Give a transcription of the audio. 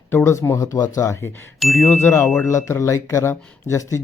तेवढंच महत्त्वाचं आहे. व्हिडिओ जर आवडला तर लाईक करा, जास्तीत.